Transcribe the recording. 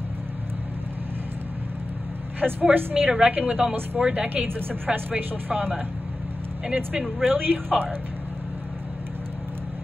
Has forced me to reckon with almost 4 decades of suppressed racial trauma. And it's been really hard.